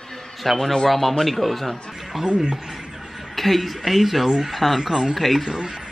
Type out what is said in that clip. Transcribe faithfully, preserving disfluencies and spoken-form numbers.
So I wonder where all my money goes, huh? Oh, queso, pound cone queso.